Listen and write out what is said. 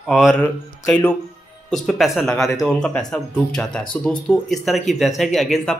और कई लोग उस पर पैसा लगा देते हैं और उनका पैसा डूब जाता है। सो दोस्तों, इस तरह की वेबसाइट के अगेंस्ट आप